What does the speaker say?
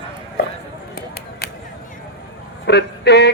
प्रत्येक.